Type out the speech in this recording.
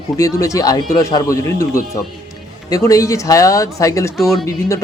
ফুটিয়ে তুলেছে আহিরীটোলা সার্বজনীন দুর্গোৎসব। দেখুন এই যে ছায়া সাইকেল স্টোর, বিভিন্ন।